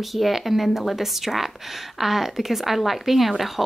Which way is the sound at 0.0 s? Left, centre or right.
Centre.